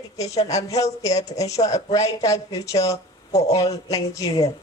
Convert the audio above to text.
Education and healthcare to ensure a brighter future for all Nigerians.